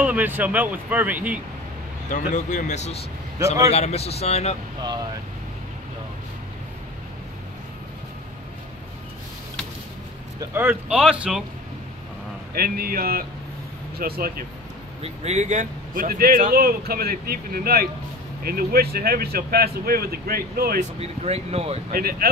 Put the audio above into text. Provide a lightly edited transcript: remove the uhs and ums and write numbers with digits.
Elements shall melt with fervent heat. Thermonuclear missiles. Somebody got a missile sign up? No. The earth also and the shall select you. Read it again. But the day of the Lord will come as a thief in the night, in the which the heavens shall pass away with a great noise. This will be the great noise. And the